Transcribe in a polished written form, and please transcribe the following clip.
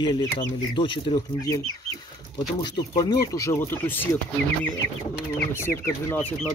Там, или до 4 недель. Потому что помет уже вот эту сетку, сетка 12 на